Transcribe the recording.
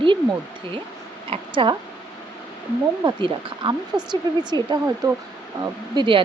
মধ্যে একটা মোমবাতি রাখা। আমি ফার্স্টে ভেবেছি এটা হয়তো বিরিয়ানি।